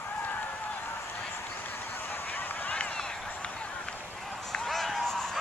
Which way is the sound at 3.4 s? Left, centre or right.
Left.